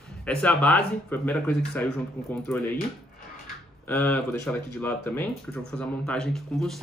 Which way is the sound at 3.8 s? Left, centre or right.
Centre.